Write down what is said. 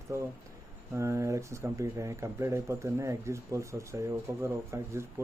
Elections complete అయ్యాయి. Complete అయిపోతేనే exit polls వచ్చాయి. ఒక్కొక్కరు ఒక ఎగ్జిట్ పోల్.